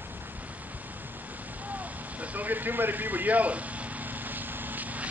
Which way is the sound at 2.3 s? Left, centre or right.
Right.